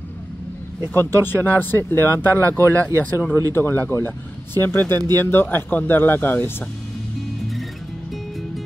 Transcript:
Es contorsionarse, levantar la cola y hacer un rulito con la cola, siempre tendiendo a esconder la cabeza.